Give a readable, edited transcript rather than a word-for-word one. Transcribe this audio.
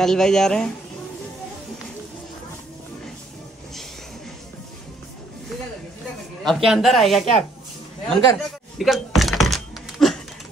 भाई जा रहे हैं। अब क्या अंदर आएगा क्या? अंदर निकल।